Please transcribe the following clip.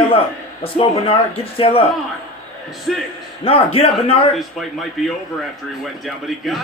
Up. Let's go, Bernard. Get your tail up. 5, 6. No, get up, Bernard. This fight might be over after he went down, but he got.